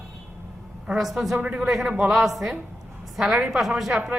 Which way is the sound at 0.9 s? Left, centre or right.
Centre.